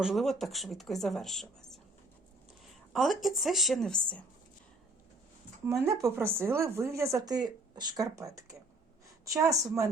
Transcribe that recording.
Можливо, так швидко і завершилася. Але і це ще не все. Мене попросили вив'язати шкарпетки. Час в мене.